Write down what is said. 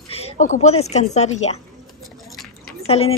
Ocupo descansar ya. Salen.